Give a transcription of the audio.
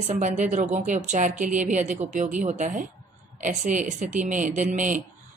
संबंधित रोगों के उपचार के लिए भी अधिक उपयोगी होता है। ऐसे स्थिति में दिन में